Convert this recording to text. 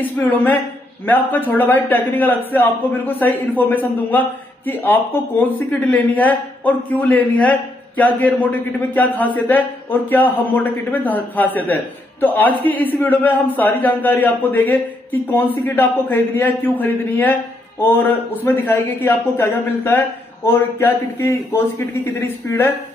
इस वीडियो में मैं आपका छोटा भाई टेक्निकल से आपको बिल्कुल सही इन्फॉर्मेशन दूंगा कि आपको कौन सी किट लेनी है और क्यों लेनी है, क्या gear motor kit में क्या खासियत है और क्या hub motor kit में खासियत है। तो आज की इस वीडियो में हम सारी जानकारी आपको देंगे कि कौन सी किट आपको खरीदनी है, क्यों खरीदनी है, और उसमें दिखाएंगे कि आपको क्या क्या मिलता है और क्या किट की, कौन सी किट की कितनी स्पीड है।